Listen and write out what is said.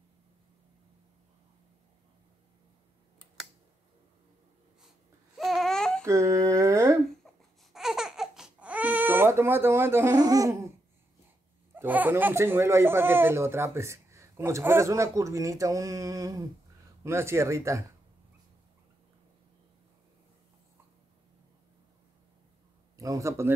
¿Qué? Toma, toma, toma, toma. Te voy a poner un señuelo ahí para que te lo atrapes. Como si fueras una curvinita, una sierrita. Vamos a poner.